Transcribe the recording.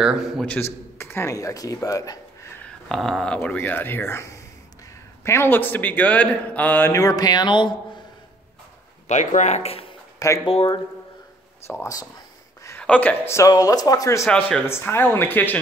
Which is kind of yucky, but what do we got here? Panel looks to be good. Newer panel, bike rack, pegboard. It's awesome. Okay, so let's walk through this house here. This tile in the kitchen.